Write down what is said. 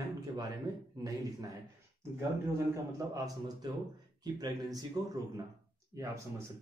है उनके बारे में नहीं लिखना है। गर्भ निरोधन का मतलब आप समझते हो कि प्रेगनेंसी को रोकना, ये आप समझ सकते।